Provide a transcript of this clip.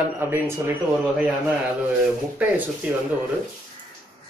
அப்படின்னு சொல்லிட்டு ஒரு வகையான அது முட்டையை சுற்றி வந்து ஒரு